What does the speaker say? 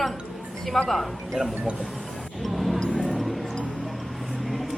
심하다. 계란 못 먹겠다.